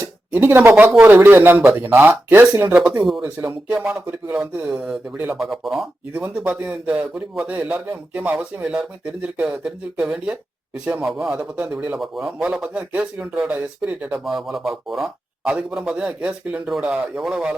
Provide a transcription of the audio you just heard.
இன்னைக்கு நம்ம பார்க்க போற வீடியோ என்னன்னு பாத்தீங்கன்னா, கேஸ் சிலிண்டரை பத்தி ஒரு சில முக்கியமான குறிப்புகளை வந்து இந்த வீடியோல பார்க்க போறோம். இது வந்து பாத்தீங்கன்னா, இந்த குறிப்பு பார்த்தீங்கன்னா எல்லாருக்குமே முக்கியமா அவசியம், எல்லாருக்குமே தெரிஞ்சிருக்க வேண்டிய விஷயமாகும். அதை பத்தி அந்த வீடியோல பார்க்க போறோம். முதல்ல பாத்தீங்கன்னா கேஸ் சிலிண்டரோட எக்ஸ்பைரி டேட்டா முதல்ல பார்க்க போறோம். அதுக்கப்புறம் பாத்தீங்கன்னா கேஸ் சிலிண்டரோட எவ்வளவு அளவு.